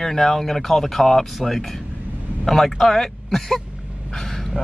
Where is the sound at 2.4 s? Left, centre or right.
Centre.